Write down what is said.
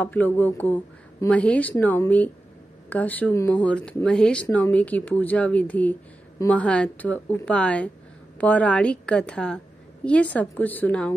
आप लोगों को महेश नवमी का शुभ मुहूर्त, महेश नवमी की पूजा विधि, महत्व, उपाय, पौराणिक कथा, ये सब कुछ सुनाऊं।